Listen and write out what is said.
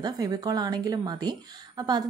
ഫെവിക്കോൾ ആണെങ്കിലും മതി. അപ്പോൾ അത്